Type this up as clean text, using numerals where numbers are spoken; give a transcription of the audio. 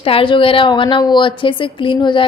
Starch वगैरह होगा ना वो अच्छे से क्लीन हो जाएगा।